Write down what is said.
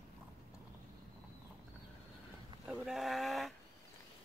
까불아.